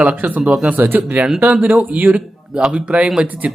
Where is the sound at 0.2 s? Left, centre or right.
Right.